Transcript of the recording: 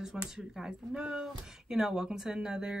Just want you guys to know, you know, welcome to another